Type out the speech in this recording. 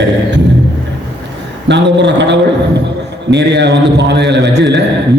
நாங்கள் கும்பிட்ற கடவுள் நேரடியாக வந்து பாதைகளை வச்சு இதில்.